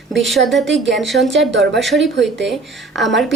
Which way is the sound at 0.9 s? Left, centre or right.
Centre.